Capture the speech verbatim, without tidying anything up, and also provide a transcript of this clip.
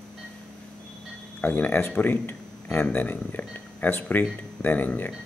Again aspirate and then inject, aspirate, then inject.